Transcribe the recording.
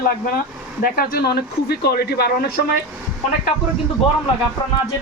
লাগবে না, দেখার জন্য অনেক খুবই কোয়ালিটি। আর অনেক সময় অনেক কাপড়ে কিন্তু গরম লাগে, আপনারা না জেনে।